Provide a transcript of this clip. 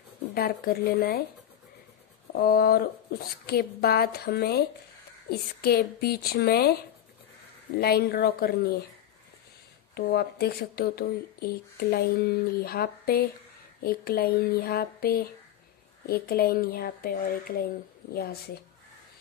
Dark कर लेना है। और उसके बाद हमें इसके बीच में लाइन ड्रॉ करनी है। तो आप देख सकते हो, तो एक लाइन यहाँ पे, एक लाइन यहाँ पे, एक लाइन यहाँ पे और एक लाइन यहाँ से।